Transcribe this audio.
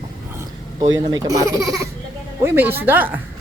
Toyo na may kamatis. Uy, may isda.